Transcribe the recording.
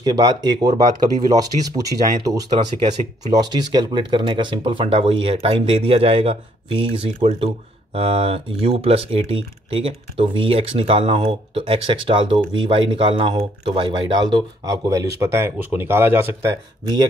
उसके बाद एक और बात, कभी वेलोसिटीज़ पूछी जाएँ तो उस तरह से कैसे वेलोसिटीज़ कैलकुलेट करने का सिंपल फंडा वही है, टाइम दे दिया जाएगा, v is equal to u plus a t, ठीक है। तो we x निकालना हो तो एक्स एक्स डाल दो, वी वाई निकालना हो तो वाई वाई डाल दो, आपको वैल्यूज़ पता है, उसको निकाला जा सकता है। वी।